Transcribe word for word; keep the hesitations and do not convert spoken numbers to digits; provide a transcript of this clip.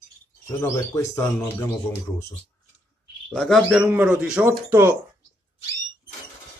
Se no per quest'anno abbiamo concluso. La gabbia numero diciotto.